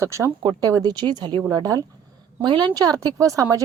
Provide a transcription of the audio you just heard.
सक्षम, कोट्यवधीची झाली उलाढाल. महिलांची आर्थिक व सामाजिक.